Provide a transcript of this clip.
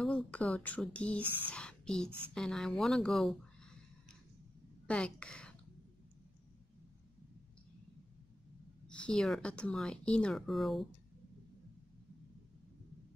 I will go through these beads and I want to go back here at my inner row.